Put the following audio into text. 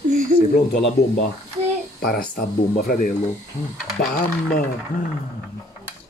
Sei pronto alla bomba? Sì. Para sta bomba, fratello. Bam!